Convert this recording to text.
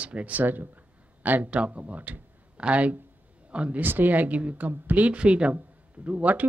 Spread Sahaja Yoga and talk about it. On this day, I give you complete freedom to do what you